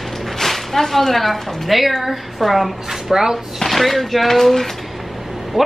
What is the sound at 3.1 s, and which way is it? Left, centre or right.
Speech, centre.